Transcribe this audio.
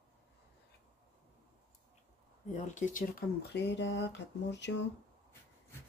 یال که چی رقم مخری را قد مرچ و.